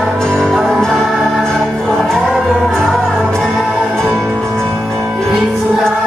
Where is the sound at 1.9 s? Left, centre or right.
Centre.